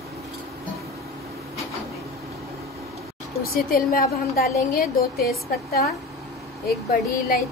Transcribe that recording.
उसी तेल में अब हम डालेंगे 2 तेज़पत्ता, 1 बड़ी इलायची।